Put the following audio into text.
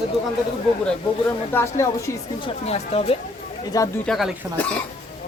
দোকানটা তো বগুড়ায়, বগুড়ার মধ্যে আসলে অবশ্যই স্ক্রিনশট নিয়ে আসতে হবে। এই যার দুইটা কালেকশন আছে।